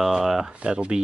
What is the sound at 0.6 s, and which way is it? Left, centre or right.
Speech, right.